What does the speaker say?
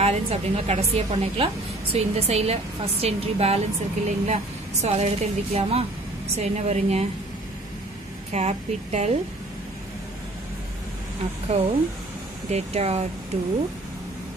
Balance அப்படிங்கிற கடைசியாக பண்ணிக்கலாம். ஸோ இந்த சைடில் first entry balance இருக்கு இல்லைங்களா? ஸோ அதை எடுத்து எழுதிக்கலாமா? ஸோ என்ன வருங்க? Capital account debtor to.